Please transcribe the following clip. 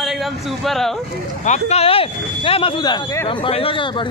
एकदम सुपर है आपका है मसूद है। बढ़िया।